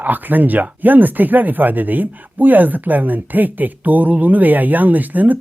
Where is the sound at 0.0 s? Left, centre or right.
Right.